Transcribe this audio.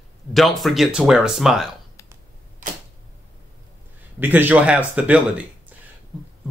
Don't forget to wear a smile because you'll have stability.